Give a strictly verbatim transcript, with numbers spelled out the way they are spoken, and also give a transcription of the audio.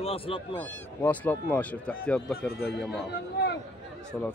واصلة اثناشر. واصلة اثناشر تحتها الذكر ده يا جماعة. صلاة.